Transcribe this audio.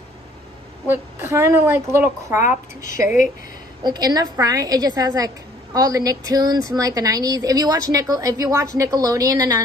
Like kind of like little cropped shirt. Like in the front, it just has like all the Nicktoons from like the 90s. If you watch Nickelodeon, the